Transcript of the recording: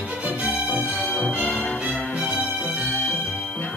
(no speech)